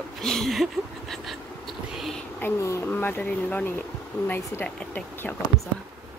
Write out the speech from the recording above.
Aini mother in law ni naisida attack khe komsa.